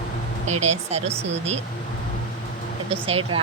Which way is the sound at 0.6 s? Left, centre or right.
Right.